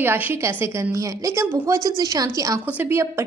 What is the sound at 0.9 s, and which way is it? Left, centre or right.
Speech, right.